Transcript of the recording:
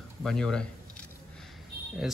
Bao nhiêu đây?